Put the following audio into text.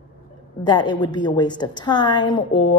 that it would be a waste of time, or